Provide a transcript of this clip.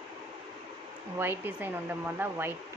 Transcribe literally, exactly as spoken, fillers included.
White design ఉండడం వల్ల white.